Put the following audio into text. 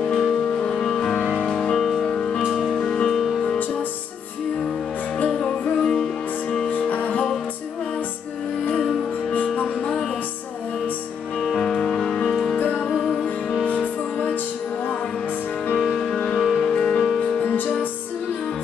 Just a few little rules I hope to ask of you. My mother says, go for what you want, and just enough.